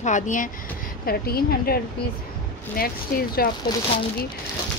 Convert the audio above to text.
दिए हैं 1300 rupees. Next चीज़ जो आपको दिखाऊंगी।